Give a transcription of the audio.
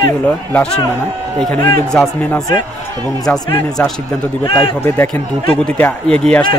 হলো লাস্ট সীমানা, এখানে কিন্তু জাজমেন্ট আছে এবং জাজমেন্টে যা সিদ্ধান্ত দিবে তাই হবে। দেখেন দ্রুত গতিতে এগিয়ে আসতে।